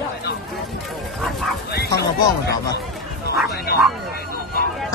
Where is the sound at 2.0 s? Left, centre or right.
Left.